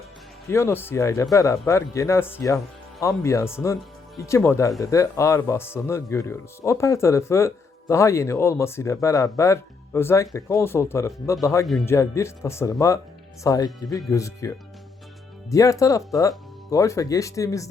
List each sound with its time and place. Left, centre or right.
0.4 s speech: centre